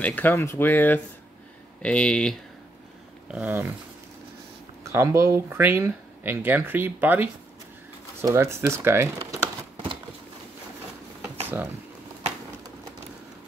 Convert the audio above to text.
It comes with a combo crane and gantry body. So that's this guy. Let's